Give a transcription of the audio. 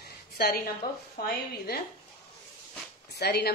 Sorry number 5 இது. Sorry.